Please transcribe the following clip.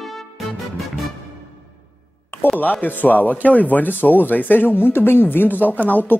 Olá pessoal, aqui é o Ivan de Souza e sejam muito bem-vindos ao canal Tô.